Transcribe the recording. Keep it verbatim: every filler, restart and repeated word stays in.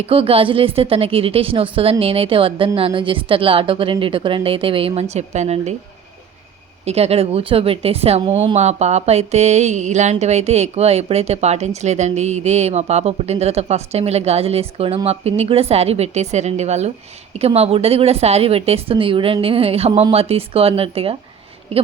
ఎక్కువ గాజులు వేస్తే తనకి ఇరిటేషన్ వస్తుందని నేనైతే వద్దన్నాను. జస్ట్ అట్లా అటొక రెండు ఇటొక రెండు అయితే వేయమని చెప్పానండి. ఇక అక్కడ కూర్చోబెట్టేసాము. మా పాప అయితే ఇలాంటివి అయితే ఎక్కువ ఎప్పుడైతే పాటించలేదండి. ఇదే మా పాప పుట్టిన తర్వాత ఫస్ట్ టైం ఇలా గాజులు వేసుకోవడం. మా పిన్ని కూడా శారీ పెట్టేశారండి వాళ్ళు. ఇక మా బుడ్డది కూడా శారీ పెట్టేస్తుంది చూడండి, అమ్మమ్మ తీసుకో అన్నట్టుగా. ఇక.